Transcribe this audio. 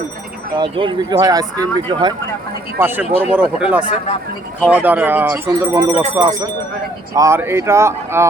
Juice বিক্রি হয়, ice cream বিক্রি হয়। পাশে বড় বড় হোটেল আছে, খাওয়া দাওয়ার সুন্দর বন্দোবস্ত আছে। আর এটা।